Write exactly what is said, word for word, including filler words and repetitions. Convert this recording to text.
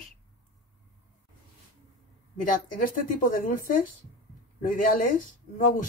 Mirad, en este tipo de dulces lo ideal es no abusar.